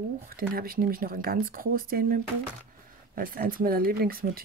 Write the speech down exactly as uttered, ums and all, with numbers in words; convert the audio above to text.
Buch. Den habe ich nämlich noch in ganz groß, den mit dem Buch, weil es eins meiner Lieblingsmotive.